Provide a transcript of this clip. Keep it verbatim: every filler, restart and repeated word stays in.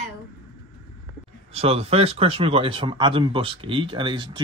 So the first question we've got is from Adam Busgeek, and it's, do